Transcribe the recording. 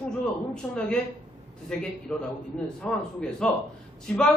충조가 엄청나게 드세게 일어나고 있는 상황 속에서 지방.